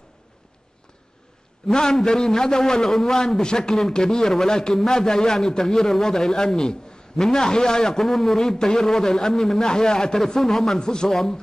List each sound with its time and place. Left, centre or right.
1.7 s a man's voice: centre
10.8 s a man's voice: centre